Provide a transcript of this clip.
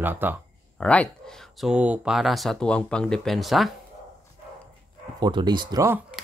Lotto. Alright. So para sa tuang pangdepensa for today's draw.